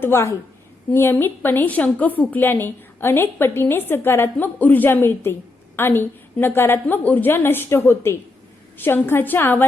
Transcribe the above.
आहे. नियमितपणे शंख फुंकल्याने अनेक पटीने सकारात्मक ऊर्जा मिळते आणि नकारात्मक ऊर्जा नष्ट होते. शंखाच्या आवाज.